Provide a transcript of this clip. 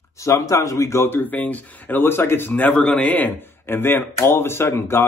Sometimes we go through things and it looks like it's never going to end. And then all of a sudden, God